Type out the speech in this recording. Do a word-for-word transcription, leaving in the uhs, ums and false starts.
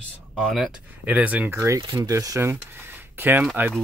On it. It is in great condition. Kim, I'd